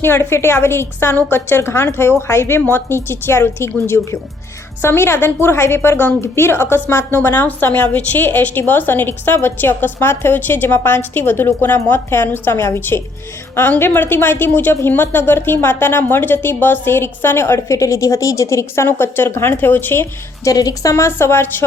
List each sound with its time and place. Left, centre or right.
0.0 s a woman's voice: left
17.7 s a woman's voice: left
20.4 s a woman's voice: left
20.9 s a woman's voice: left